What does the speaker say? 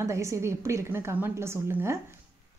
தயவுசெய்து எப்படி இருக்குன்னு கமெண்ட்டில் சொல்லுங்கள்.